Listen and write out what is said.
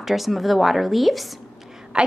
After some of the water leaves. I